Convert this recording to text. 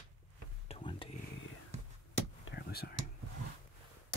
20. Terribly sorry.